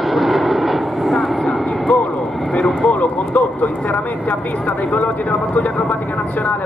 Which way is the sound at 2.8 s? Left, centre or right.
Left.